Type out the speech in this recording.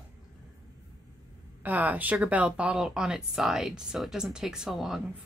Sugarbelle bottle on its side so it doesn't take so long.